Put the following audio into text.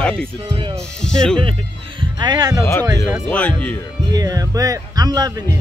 I need to shoot. I ain't had no choice. That's why. 1 year. Yeah, but I'm loving it.